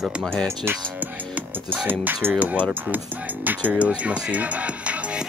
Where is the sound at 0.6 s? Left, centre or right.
Right.